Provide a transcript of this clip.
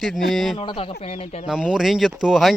ನೋಡೋದಾಗಪ್ಪ ಏನೈತೆ ಅದು. ನಮ್ಮೂರು ಹಿಂಗಿತ್ತು ಹಂಗೆ.